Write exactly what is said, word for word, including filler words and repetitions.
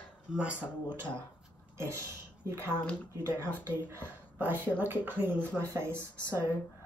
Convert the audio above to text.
Micellar water-ish. You can, you don't have to, but I feel like it cleans my face, so.